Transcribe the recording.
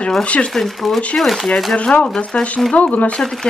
Вообще что-нибудь получилось. Я держала достаточно долго, но все-таки